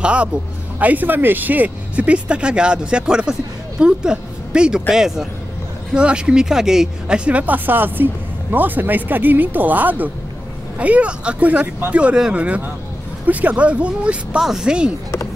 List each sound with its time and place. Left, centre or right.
0.0 s speech: centre